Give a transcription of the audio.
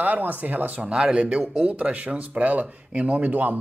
A se relacionar, ele deu outra chance para ela em nome do amor.